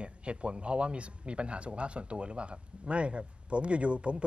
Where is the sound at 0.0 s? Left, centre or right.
Right.